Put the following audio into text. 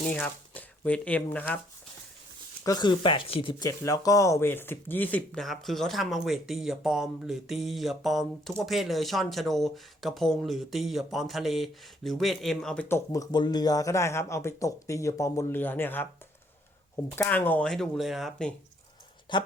นี่ครับ weight M นะครับ ก็คือ8-17 แล้วก็ weight 10 20 นะครับ คือเขาทำมา weight ตีเหยื่อปลอม หรือตีเหยื่อปลอมทุกประเภทเลยช่อนชะโดกระพง หรือตีเหยื่อปลอมทะเล หรือ weight M เอาไปตกหมึกบนเรือก็ได้ครับ เอาไปตกตีเหยื่อปลอมบนเรือเนี่ยครับ ผมกล้างอให้ดูเลยนะครับนี่ ถ้า